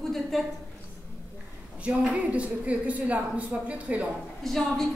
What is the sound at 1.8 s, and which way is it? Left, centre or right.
A woman's voice, centre.